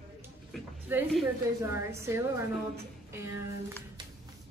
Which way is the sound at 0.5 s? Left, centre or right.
Centre.